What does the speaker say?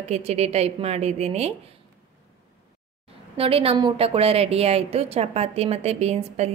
Khichdi type ಮಾಡಿದ್ದೀನಿ. ನೋಡಿ, ನಮ್ಮ ಊಟ ಕೂಡ ರೆಡಿ ಆಯಿತು. ಚಪಾತಿ ಮತ್ತು ಬೀನ್ಸ್ ಪಲ್ಯ.